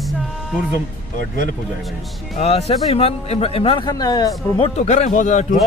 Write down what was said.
Tourism develop हो जाएगा। Sir भाई, इमरान खान प्रमोट तो कर रहे हैं बहुत ज़्यादा।